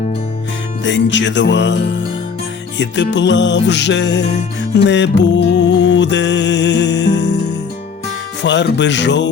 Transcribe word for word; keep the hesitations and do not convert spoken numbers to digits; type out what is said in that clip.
День чи два, і тепла вже не буде, фарби жовті.